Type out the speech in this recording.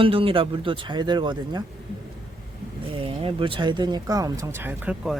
둥이라 물도 잘 들거든요. 예, 물 잘 드니까 엄청 잘 클 거예요.